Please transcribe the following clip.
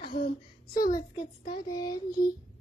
Home. So let's get started.